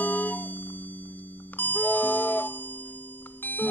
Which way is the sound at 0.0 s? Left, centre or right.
Left.